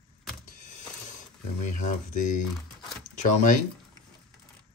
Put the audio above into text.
Then we have the chow mein.